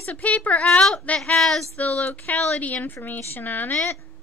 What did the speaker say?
Piece of paper out that has the locality information on it.